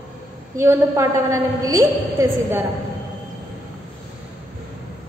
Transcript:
ಈ ಒಂದು ಪಾಠವನ್ನು ನಿಮಗಿಲ್ಲಿ ತಿಳಿಸಿದ್ದಾರೆ.